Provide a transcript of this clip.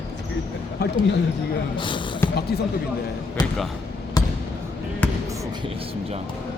활동량이 지금 박지성급인데. 그러니까. 북의 심장.